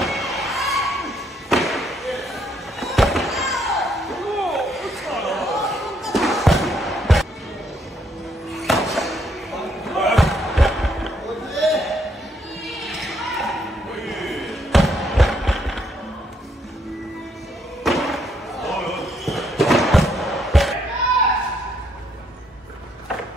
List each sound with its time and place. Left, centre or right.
0.0 s thump: centre
8.5 s slam: centre
12.6 s basketball bounce: centre
17.8 s basketball bounce: centre